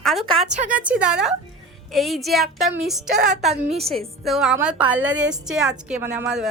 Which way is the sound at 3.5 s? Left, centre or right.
Right.